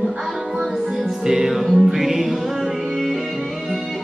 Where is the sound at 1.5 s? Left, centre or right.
Centre.